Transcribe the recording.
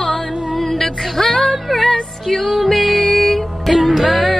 To come rescue me.